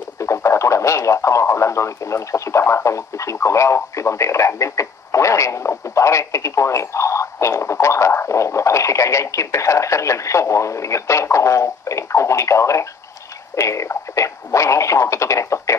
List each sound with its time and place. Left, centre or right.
0.2 s speech: left